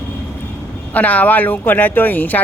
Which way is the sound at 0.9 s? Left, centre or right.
Left.